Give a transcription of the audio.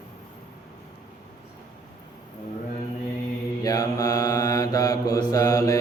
Karaṇīyamatthakusalena